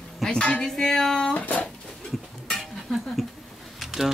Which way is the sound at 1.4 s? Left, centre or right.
Left.